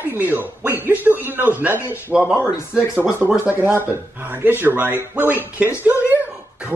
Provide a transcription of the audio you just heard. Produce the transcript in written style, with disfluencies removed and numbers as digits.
Happy Meal. Wait, you're still eating those nuggets? Well, I'm already sick, so what's the worst that could happen? I guess you're right. Wait, wait, Ken's still here?